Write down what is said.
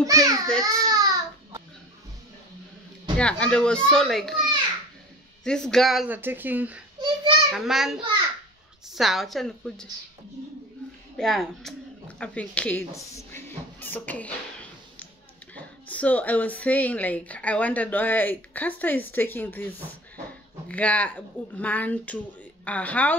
Pays that. Yeah, and I was so like, these girls are taking a man. Sawa, acha nikuje. Yeah, having kids, it's okay. So I was saying, like, I wondered why Caster is taking this guy man to a house.